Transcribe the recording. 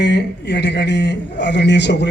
या ठिकाणी आदरणीय चौगुले.